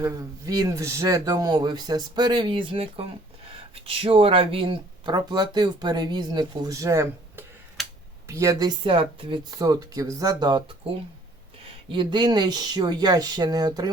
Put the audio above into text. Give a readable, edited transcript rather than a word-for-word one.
Він вже домовився з перевізником. Вчора він проплатив перевізнику вже 50% задатку. Єдине, що я ще не отримала.